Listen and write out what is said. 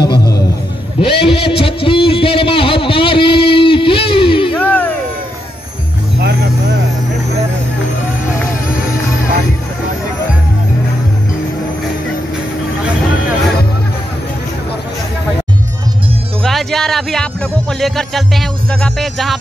बोलिए छत्तीसगढ़ महतारी की। तो गाइस यार अभी आप लोगों को लेकर चलते हैं उस जगह पे जहां।